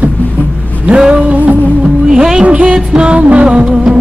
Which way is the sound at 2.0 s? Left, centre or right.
Centre.